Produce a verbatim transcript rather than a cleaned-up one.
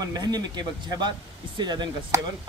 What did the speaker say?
महीने में केवल छह बार, इससे ज़्यादा इनका सेवन।